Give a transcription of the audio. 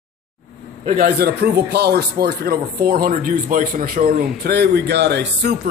Hey guys, at Approval Powersports, we got over 400 used bikes in our showroom. Today we got a super